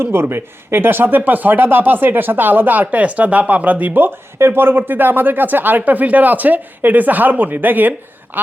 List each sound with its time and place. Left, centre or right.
0.0 s speech: right